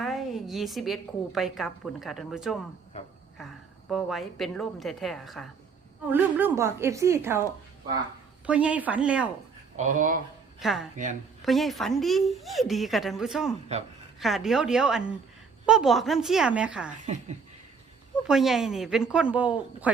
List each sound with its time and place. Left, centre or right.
0.0 s a woman's voice: centre
8.4 s a woman's voice: centre
9.7 s speech: right
10.6 s a woman's voice: centre
10.9 s speech: right
11.4 s a woman's voice: centre
18.3 s a woman's voice: centre